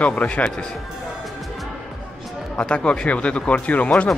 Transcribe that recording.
Обращайтесь. А так вообще вот эту квартиру можно